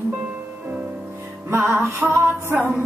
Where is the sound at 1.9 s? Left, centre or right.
Right.